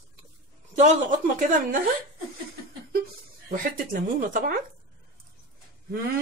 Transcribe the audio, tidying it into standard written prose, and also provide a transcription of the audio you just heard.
طازة قطمه كده منها وحتة ليمونه طبعا.